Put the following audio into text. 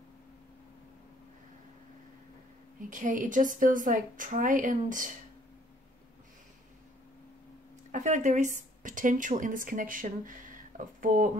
Okay, it just feels like try and... I feel like there is potential in this connection for